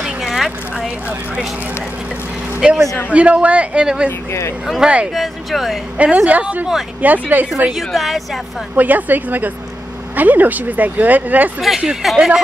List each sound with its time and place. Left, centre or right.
0.0 s a sound: centre
2.6 s speech: centre
4.3 s speech: left
4.7 s speech: centre
5.1 s a woman's voice: centre
5.9 s speech: right
7.7 s a woman's voice: centre
8.7 s speech: right
11.8 s speech: centre